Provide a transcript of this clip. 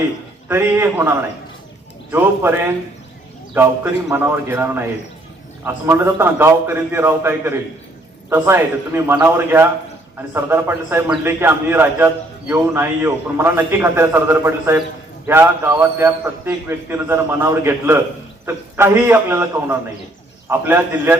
तरी हे होणार नाही जोपर्यंत गावकरी मनावर घेणार नाहीत. असं म्हणलं जातं ना, गाव करेल ते राव काय करेल, तसं आहे ते. तुम्ही मनावर घ्या. आणि सरदार पाटील साहेब म्हणले की आम्ही राज्यात येऊ नाही येऊ, पण मला नक्की खात्री आहे सरदार पाटील साहेब, ह्या गावातल्या प्रत्येक व्यक्तीनं जर मनावर घेतलं तर काहीही आपल्याला कळणार नाहीये आपल्या जिल्ह्यात.